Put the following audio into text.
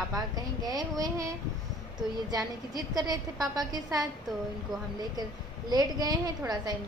पापा कहीं गए हुए हैं तो ये जाने की जिद कर रहे थे पापा के साथ, तो इनको हम लेकर लेट गए हैं थोड़ा सा।